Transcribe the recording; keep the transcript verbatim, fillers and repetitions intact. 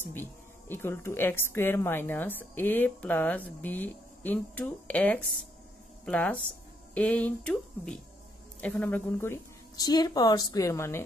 B equal to x square minus a plus b into x plus a into b. এখন আমরা গুণ করি। Three এর power square মানে।